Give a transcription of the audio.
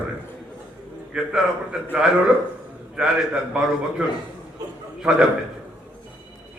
গ্রেপ্তার হওয়ার পর তার ট্রায়াল হলো, ট্রায়ালে তার 12 বছর সাজা হয়েছে।